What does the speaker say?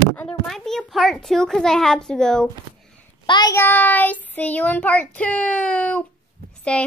And there might be a part 2 because I have to go. Bye, guys. See you in part 2. Stay.